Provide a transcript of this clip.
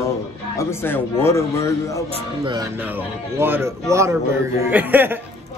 Oh, I've been saying Whataburger. No. Whataburger.